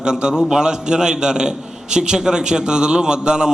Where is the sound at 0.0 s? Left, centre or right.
Right.